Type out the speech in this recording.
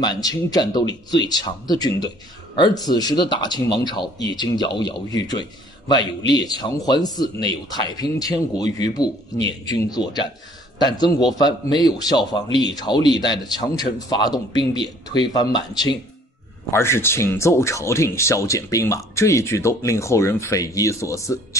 满清战斗力最强的军队。而此时的大清王朝已经摇摇欲坠，外有列强环伺，内有太平天国余部捻军作战。但曾国藩没有效仿历朝历代的强臣发动兵变推翻满清，而是请奏朝廷削减兵马。这一举动令后人匪夷所思。